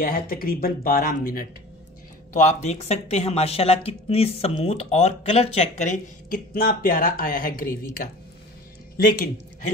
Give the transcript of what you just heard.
है तकरीबन 12 मिनट। तो आप देख सकते हैं माशाल्लाह कितनी स्मूथ और कलर चेक करें कितना प्यारा आया है ग्रेवी का। लेकिन।